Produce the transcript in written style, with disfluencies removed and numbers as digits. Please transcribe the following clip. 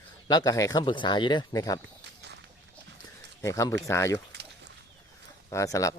แล้วก็ให้คำปรึกษาอยู่เด้อนะครับ ให้คำปรึกษาอยู่ ว่าสำหรับ